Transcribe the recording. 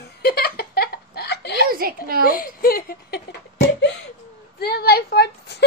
Music note. Then my fourth.